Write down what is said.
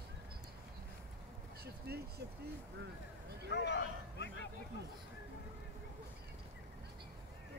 شفتي شفتي؟